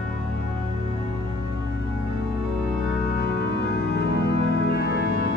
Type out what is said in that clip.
(no speech)